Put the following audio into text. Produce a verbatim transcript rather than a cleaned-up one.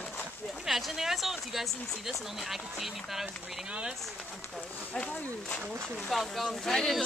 Can you imagine, the guys, if you guys didn't see this and only I could see it and you thought I was reading all this? I thought you were bullshitting. I didn't.